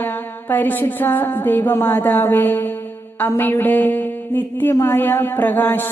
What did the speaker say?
പരിശുദ്ധ ദൈവമാതാവേ, അമ്മയുടെ നിത്യമായ പ്രകാശം.